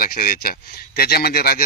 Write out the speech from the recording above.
लक्षात यायच्या. त्याच्यामध्ये राज्य.